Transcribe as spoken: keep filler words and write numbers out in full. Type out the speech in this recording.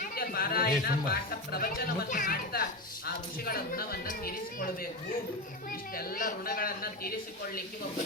ನಿತ್ಯ ಪಾರಾಯಣ, ಪಾಠ, ಪ್ರವಚನವನ್ನು ಮಾಡ್ತಾ ಆ ಋಷಿಗಳ ಋಣವನ್ನ ತೀರಿಸಿಕೊಳ್ಬೇಕು. ಇಷ್ಟೆಲ್ಲ ಋಣಗಳನ್ನ ತೀರಿಸಿಕೊಳ್ಳಿಕ್ಕೆ ಒಬ್ಬ.